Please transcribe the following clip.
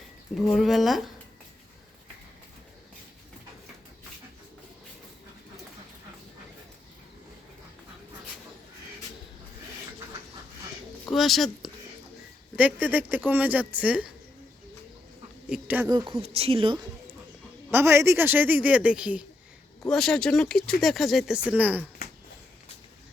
ভোরবেলা। কুয়াশা দেখতে দেখতে কমে যাচ্ছে, একটু আগেও খুব ছিল। বাবা এদিক আসো, এদিক দিয়ে দেখি, কুয়াশার জন্য কিচ্ছু দেখা যাইতেছে না।